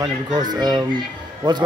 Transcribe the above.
Because what's